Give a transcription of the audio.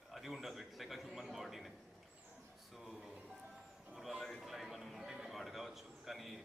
అది ఉండదు. It's like a human బాడీనే. So ఊరు వల్ల ఎట్లా ఏమైనా ఉంటే మీరు అడగవచ్చు, కానీ.